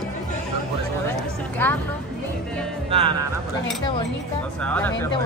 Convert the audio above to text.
Carlos, la gente bonita, la gente.